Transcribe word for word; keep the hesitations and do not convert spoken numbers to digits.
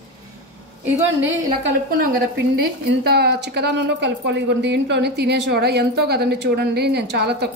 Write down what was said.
ఇగోండి ఇలా కలుపుకున్నాం కదా పిండి, ఇంత చిక్కదనంలో కలుపుకోవాలి. ఇగోండి దీంట్లోనే తినే సోడా ఎంతో కదండి, చూడండి నేను చాలా తక్కువ.